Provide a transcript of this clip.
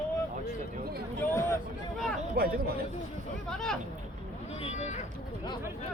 아, 진짜 내가 그거 안 되는 거 아니야?